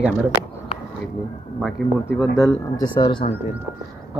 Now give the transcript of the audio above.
Camera बघितली. बाकी मूर्तीबद्दल आमचे सर सांगतील.